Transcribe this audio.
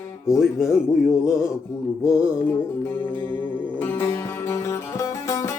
Oy ben bu yola kurban olam.